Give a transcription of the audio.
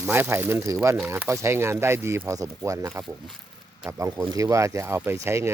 ไม้ไผ่มันถือว่าหนาก็ใช้งานได้ดีพอสมควรนะครับผม กับบางคนที่ว่าจะเอาไปใช้งาน